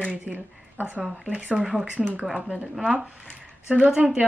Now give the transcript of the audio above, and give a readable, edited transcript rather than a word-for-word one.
Till alltså läxor och smink och allt möjligt. Men ja. Så då tänkte jag.